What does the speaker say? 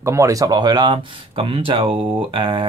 咁我哋 sub 落去啦，咁就。